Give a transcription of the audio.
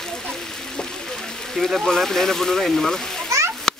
तिमीले बोलाए पनि होइन, बोल्नु हिँड्नु ल।